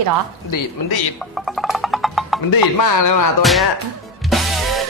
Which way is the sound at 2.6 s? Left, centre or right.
Left.